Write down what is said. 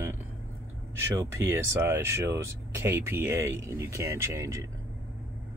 Show PSI shows KPA and you can't change it.